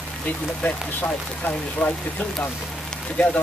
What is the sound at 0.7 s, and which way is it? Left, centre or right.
Speech, left.